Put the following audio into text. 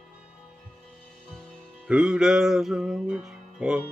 Who doesn't wish was?